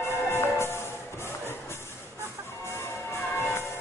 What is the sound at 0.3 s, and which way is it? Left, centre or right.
Music, left.